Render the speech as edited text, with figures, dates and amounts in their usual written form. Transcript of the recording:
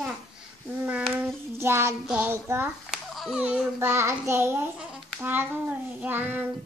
Manjadego i.